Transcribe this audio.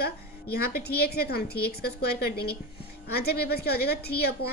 यहाँ पे 3x है तो हम 3x का स्क्वायर कर देंगे। आंसर मेरे पास क्या हो जाएगा, 3 अपॉन।